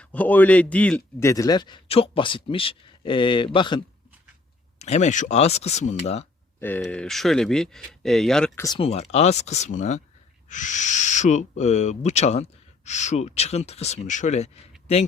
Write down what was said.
Öyle değil dediler. Çok basitmiş. Bakın hemen şu ağız kısmında şöyle bir yarık kısmı var. Ağız kısmına şu bıçağın şu çıkıntı kısmını şöyle denk